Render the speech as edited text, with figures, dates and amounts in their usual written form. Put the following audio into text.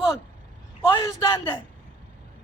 O yüzden de.